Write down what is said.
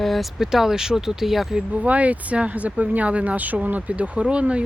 Спитали, що тут і як відбувається, запевняли нас, що воно під охороною.